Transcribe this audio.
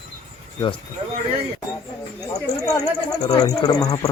जास्त. तर इकडं.